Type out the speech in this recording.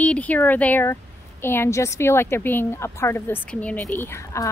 Here or there and just feel like they're being a part of this community.